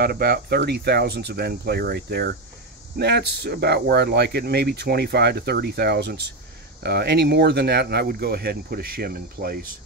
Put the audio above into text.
About 30 thousandths of endplay right there. And that's about where I'd like it, maybe 25 to 30 thousandths. Any more than that, and I would go ahead and put a shim in place.